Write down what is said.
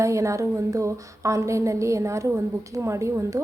ಏನಾದ್ರು ಒಂದು ಆನ್ಲೈನಲ್ಲಿ ಏನಾದ್ರು ಒಂದು ಬುಕ್ಕಿಂಗ್ ಮಾಡಿ ಒಂದು.